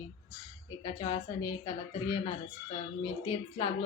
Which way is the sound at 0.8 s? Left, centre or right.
Centre.